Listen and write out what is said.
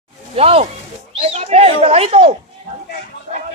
Cuidado. ¡Ey, peladito!